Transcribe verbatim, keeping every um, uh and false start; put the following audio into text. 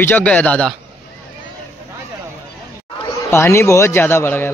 पिचक गया दादा, पानी बहुत ज़्यादा बढ़ गया।